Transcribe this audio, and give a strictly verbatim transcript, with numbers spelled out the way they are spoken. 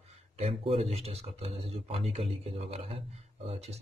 डैम्प को रेजिस्टेंस करता है, जैसे जो पानी का लीकेज वगैरह है अगर अच्छे से।